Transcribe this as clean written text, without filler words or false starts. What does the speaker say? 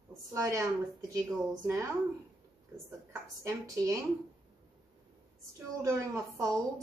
I'll slow down with the jiggles now because the cup's emptying. Still doing my folds.